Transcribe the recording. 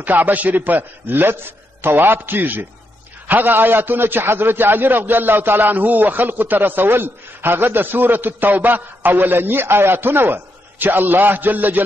کعبه شریفه لڅ طواف کیږي. هغه آیاتونه چې حضرت علی رضی الله تعالی عنه و خلقو ته رسول، هغه د سورة التوبه اولني آیاتونه وه چې الله جل.